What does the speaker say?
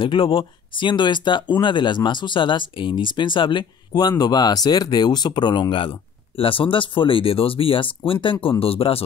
Del globo, siendo esta una de las más usadas e indispensable cuando va a ser de uso prolongado. Las sondas Foley de dos vías cuentan con dos brazos.